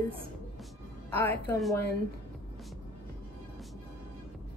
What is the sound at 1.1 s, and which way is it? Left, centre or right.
Speech, centre.